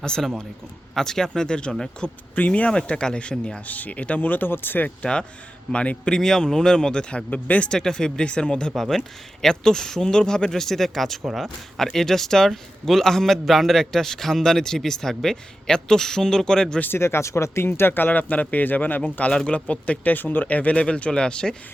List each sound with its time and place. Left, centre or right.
0.0 s a man's voice: centre
2.3 s speech: left
3.7 s speech: left
5.7 s a man's voice: left
7.3 s speech: left
7.7 s a man's voice: centre
8.7 s a man's voice: centre
16.9 s speech: left
17.7 s speech: left; by 21.5 s centre